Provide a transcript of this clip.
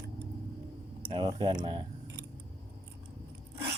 แล้วก็เคลื่อนมา